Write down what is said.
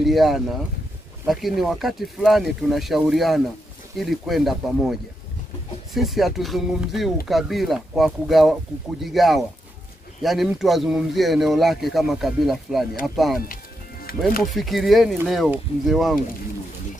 Liana, lakini wakati fulani tunashauriana ili kwenda pamoja. Sisi hatuzungumzii ukabila kwa kujigawa, yaani mtu azungumzie eneo lake kama kabila fulani. Hapana. Hebu fikirieni leo, mzee wangu.